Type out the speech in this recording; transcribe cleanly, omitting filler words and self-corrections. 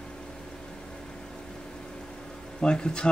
Waikato.